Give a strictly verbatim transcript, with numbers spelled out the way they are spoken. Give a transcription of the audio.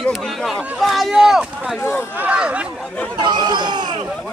Bayo!